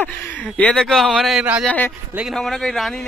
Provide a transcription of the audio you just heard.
ये देखो हमारा एक राजा है, लेकिन हमारा कोई रानी।